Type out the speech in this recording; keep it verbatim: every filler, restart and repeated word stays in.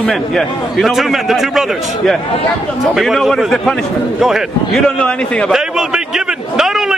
Men, yeah. You know The two men, the two brothers. Yeah. Do you know Tell me what is the what is the punishment? Go ahead. You don't know anything about. They will be given not only.